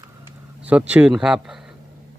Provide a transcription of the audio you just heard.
สดชื่นครับ